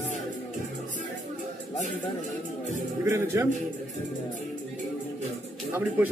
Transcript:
Life's been better, man. Like, You been in the gym? Yeah. How many push?